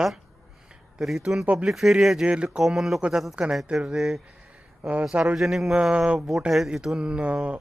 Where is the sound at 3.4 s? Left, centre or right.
Centre.